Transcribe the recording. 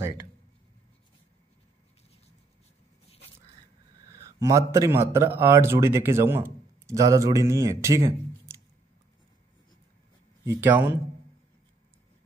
Side. मात्र ही मात्र 8 जोड़ी देके जाऊंगा, ज़्यादा जोड़ी नहीं है, ठीक है। 51।